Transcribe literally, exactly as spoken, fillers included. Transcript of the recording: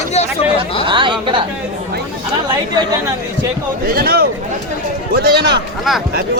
ఇక్కడ. లైట్.